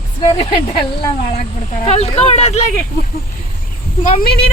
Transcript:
Experiment ಎಲ್ಲ ಮಾಡಾಕ್ ಬಿಡ್ತಾರ. ಕಲ್ತ್ಕೊಬಿಡದ್ಲಾಗೆ ಮಮ್ಮಿ. ನೀನು.